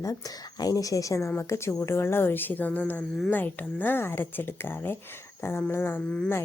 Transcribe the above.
അതിന് ശേഷം നമുക്ക് ചൂടുവെള്ളം ഒഴിച്ച് ഇതൊന്ന് നന്നായിട്ടൊന്ന് അരച്ചെടുക്കാവേ. നമ്മൾ നന്നായിട്ട്.